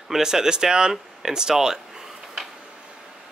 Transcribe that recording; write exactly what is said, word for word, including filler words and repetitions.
I'm gonna set this down, install it.